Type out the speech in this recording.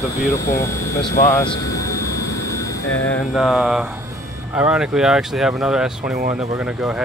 The beautiful Miss Vosk. And ironically, I actually have another S21 that we're gonna go ahead